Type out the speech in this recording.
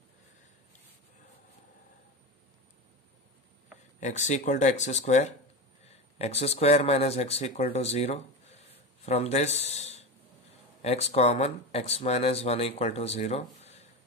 X equal to x square, x square minus x equal to 0. From this x common, x minus 1 equal to 0.